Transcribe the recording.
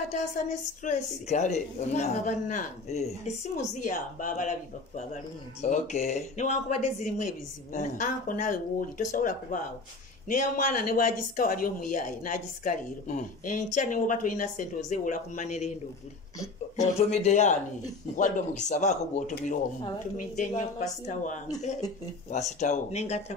Ataasa ne stress. Kale. Kubanga bannange, essimu ziyamba abalabi baffe abalungi. Newankubadde zirimu ebizibu. Anko naawe wooli tosobola kubaawo naye omwana ne bwagisika wali omuyaaye n'agisika leero, enkya ne woba tolina ssente ozeewola ku money lender ogule. Otumidde yaani? Nkuwadde omukisa, baako gw'otumira omu. Tumidde nnyo pasita wange. Pasitawo. Nengatta.